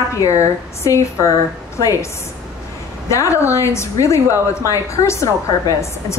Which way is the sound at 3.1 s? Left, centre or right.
Left.